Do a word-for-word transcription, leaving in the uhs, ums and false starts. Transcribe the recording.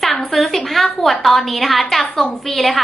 สั่งซื้อ สิบห้า ขวดตอนนี้นะคะ จัดส่งฟรีเลยค่ะ